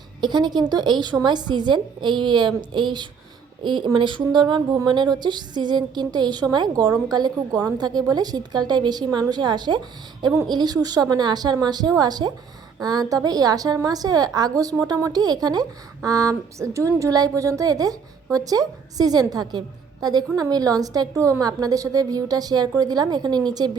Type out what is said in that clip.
এখানে কিন্তু এই সময় সিজন, এই এই এই মানে সুন্দরবন ভ্রমণের হচ্ছে সিজন কিন্তু এই সময় গরমকালে খুব গরম থাকে বলে শীতকালটায় বেশি মানুষে আসে এবং ইলিশ উৎসব মানে আষাঢ় মাসেও আসে। তবে এই আষাঢ় মাসে আগস্ট মোটামুটি এখানে জুন জুলাই পর্যন্ত এদের হচ্ছে সিজন থাকে। তা দেখুন, আমি লঞ্চটা একটু আপনাদের সাথে ভিউটা শেয়ার করে দিলাম। এখানে নিচে।